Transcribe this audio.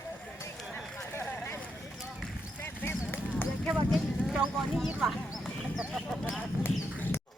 แค่ว่าแกจองก่อนนี่ยิดว่ะ.